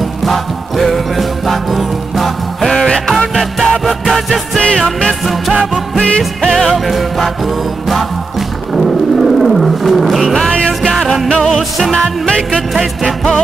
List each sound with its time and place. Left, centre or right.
0.2 s music: centre
5.9 s music: left
6.5 s music: centre
8.7 s wild animals: centre
10.8 s music: centre